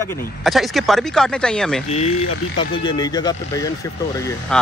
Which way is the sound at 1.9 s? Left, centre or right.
Left.